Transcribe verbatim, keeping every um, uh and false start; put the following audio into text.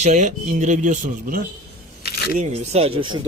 Aşağıya indirebiliyorsunuz bunu. Dediğim gibi sadece şurada.